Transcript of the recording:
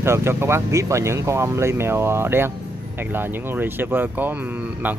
Hợp cho các bác ghép vào những con âm ly mèo đen hoặc là những con receiver có màn.